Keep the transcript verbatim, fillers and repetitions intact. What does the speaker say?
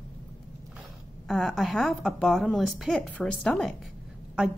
Uh, I have a bottomless pit for a stomach. I